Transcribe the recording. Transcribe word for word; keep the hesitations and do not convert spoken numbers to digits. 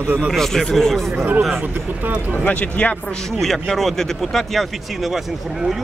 Надати народному депутату. Значить, я прошу, як народний депутат, я офіційно вас інформую.